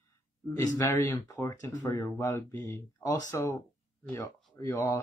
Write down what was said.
is very important for your well-being. Also, you all